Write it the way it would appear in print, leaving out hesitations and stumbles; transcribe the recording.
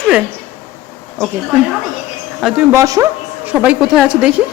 ওকে, আর তুমি বসো, সবাই কোথায় আছে দেখি।